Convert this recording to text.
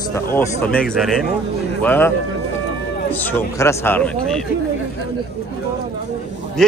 Оста мегзарему ва съёмкара сар мекунем.